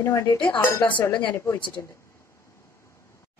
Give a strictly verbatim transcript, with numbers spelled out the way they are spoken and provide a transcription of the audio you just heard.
അതിന് വേണ്ടിയിട്ട് ആറ് ഗ്ലാസ് വെള്ളം ഞാനിപ്പോൾ ഒഴിച്ചിട്ടുണ്ട്.